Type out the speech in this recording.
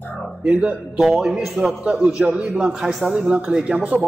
Endi doimiy suratda o'jarlik bilan, qaysarlik bilan qilayotgan bo'lsa,